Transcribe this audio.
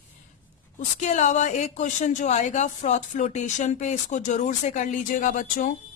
उसके अलावा एक क्वेश्चन जो आएगा फ्रॉथ फ्लोटेशन पे, इसको जरूर से कर लीजिएगा बच्चों।